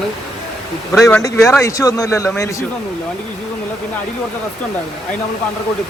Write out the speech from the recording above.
Bro, ഈ വണ്ടിക്ക് വേറെ ഇഷ്യൂ ഒന്നുമില്ലല്ലോ? മെയിൻ ഇഷ്യൂ ഒന്നുമില്ല, വണ്ടിക്ക് ഇഷ്യൂസ് ഒന്നുമില്ല. പിന്നെ അടിയിൽ കുറച്ച് റസ്റ്റ് ഉണ്ടായിരുന്നു, അതിന് നമ്മൾ അണ്ടർകോട്ട്.